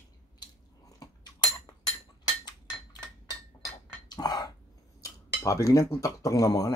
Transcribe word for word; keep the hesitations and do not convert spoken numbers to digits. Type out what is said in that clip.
아, 밥이 그냥 꿀떡꿀떡 넘어가네.